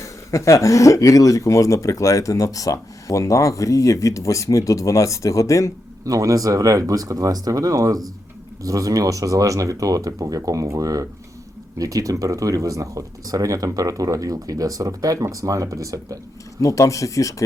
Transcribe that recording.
Грілочку можна приклеїти на пса. Вона гріє від 8 до 12 годин. Ну, вони заявляють близько 12 годин, але зрозуміло, що залежно від того, типу, в якій температурі ви знаходитесь. Середня температура грілки йде 45, максимальна 55. Ну, там ще фішка.